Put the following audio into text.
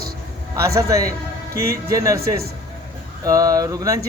असाच आहे की जे नर्सेस रुग्णांची.